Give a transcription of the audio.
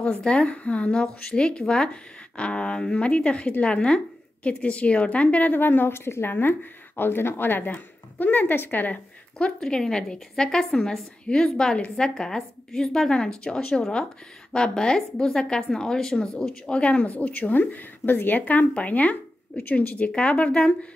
Og'izda noxushlik va nima deydi, hidlarni ketkazishga yordam beradi va noxushliklarni oldini oladi. Bundan tashqari, ko'rib turganinglardek, zakazimiz 100 ballik zakaz, 100 balldan ancha oshiqroq va biz bu zakazni olganimiz uchun bizga kompaniya 3 dekabrdan.